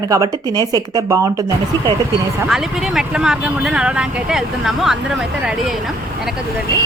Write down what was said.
కాబట్టి తినేసి ఎక్కితే బాగుంటుంది అనేసి ఇక్కడైతే తినేసాం. అలిపిరి మెట్ల మార్గం గుండా నడవడానికి అయితే వెళ్తున్నాము. అందరం అయితే రెడీ అయినాం. వెనక చూడండి.